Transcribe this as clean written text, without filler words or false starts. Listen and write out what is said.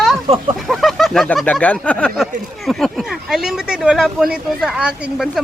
Nadagdagan. Unlimited, wala po nito sa aking bansa.